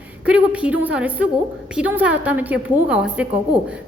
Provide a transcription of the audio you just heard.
그리고 be동사를 쓰고 be동사였다면 뒤에 보어가 왔을 거고.